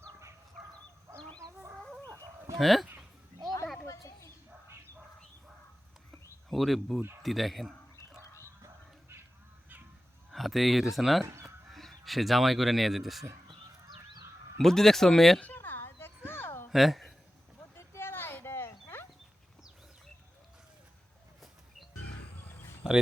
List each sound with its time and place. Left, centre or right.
2.6 s speech: centre
3.8 s a sound: left
6.5 s speech: centre
10.3 s speech: centre
11.3 s chicken: right
11.7 s speech: centre
14.6 s speech: centre
15.4 s a sound: left
16.6 s speech: centre
17.7 s a sound: left